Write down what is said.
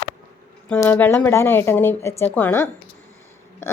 വെള്ളം വിടാനായിട്ട് അങ്ങനെ വെച്ചേക്കുവാണ്.